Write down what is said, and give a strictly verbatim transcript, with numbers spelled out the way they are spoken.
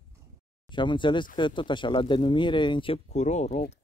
Și am înțeles că tot așa, la denumire încep cu ro, ro.